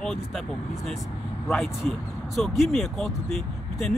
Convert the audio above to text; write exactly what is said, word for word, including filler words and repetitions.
All this type of business right here. So give me a call today with an.